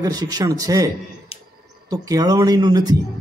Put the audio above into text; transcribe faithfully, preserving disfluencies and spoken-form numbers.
અગર શિક્ષણ છે તો કેળવણીનું નથી.